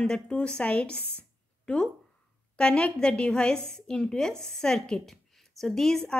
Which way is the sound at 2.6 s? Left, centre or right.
Centre.